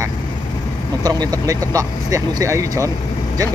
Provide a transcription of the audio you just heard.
ក្នុងក្រុងមានទឹកលិចទឹកដក់ស្ទះលូស្ទះអីវាច្រើន។ អញ្ចឹង។